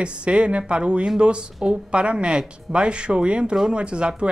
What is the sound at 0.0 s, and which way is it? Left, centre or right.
Speech, right.